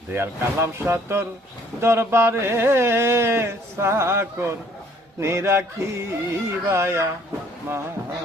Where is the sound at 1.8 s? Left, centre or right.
Right.